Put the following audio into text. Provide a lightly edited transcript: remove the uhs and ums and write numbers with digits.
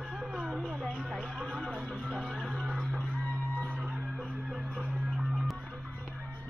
啊！呢個靚仔啱啱想影相。